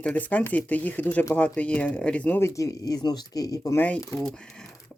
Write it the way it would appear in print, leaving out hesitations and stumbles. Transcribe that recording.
Традисканції, то їх дуже багато є різновидів, і знову ж таки іпомей у